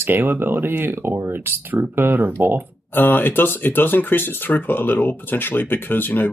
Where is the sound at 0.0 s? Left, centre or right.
Right.